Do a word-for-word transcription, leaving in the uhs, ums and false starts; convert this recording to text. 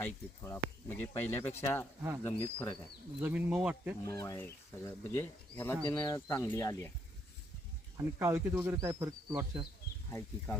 आहे की थोडा, म्हणजे पहिल्यापेक्षा हा. जमिनीत फरक आहे. जमीन मऊ वाटते. मऊ आहे सगळं, म्हणजे ह्याला त्यानं चांगली आली आहे. आणि काळोखीत वगैरे काय फरक प्लॉटच्या? आहे की का.